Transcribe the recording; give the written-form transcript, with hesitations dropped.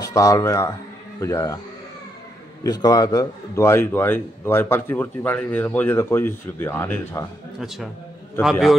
अस्पताल में पहुँचाया। इसके बाद दवाई दवाई दवाई, पर्ची पुर्ची बनी, मुझे तो कोई ध्यान ही नहीं था। अच्छा। तो आप।